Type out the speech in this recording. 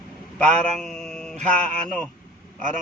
Parang parang